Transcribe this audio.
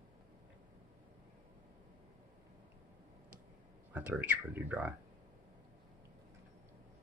My throat's pretty dry.